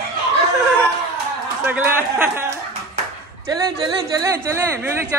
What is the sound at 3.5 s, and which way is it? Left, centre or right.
Speech, centre.